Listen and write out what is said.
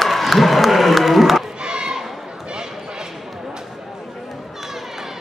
Jordan.